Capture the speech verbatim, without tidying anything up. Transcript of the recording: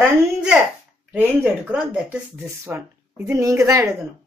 குறைஞ்ச ரேஞ்ச் எடுக்கிறோம். That is this one. இது நீங்க தான் எழுதணும்.